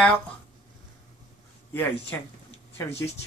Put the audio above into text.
Out. Yeah, you can't get.